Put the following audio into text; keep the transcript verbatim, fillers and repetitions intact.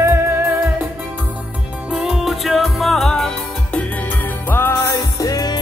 Por te amar e vai ser.